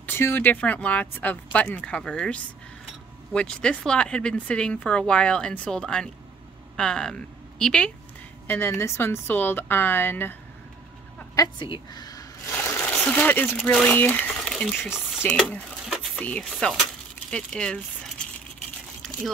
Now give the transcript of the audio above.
Two different lots of button covers, which this lot had been sitting for a while and sold on eBay, and then this one sold on Etsy. So that is really interesting. Let's see. So it is